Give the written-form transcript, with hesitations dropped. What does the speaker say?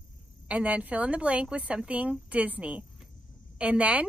And then fill in the blank with something Disney. And then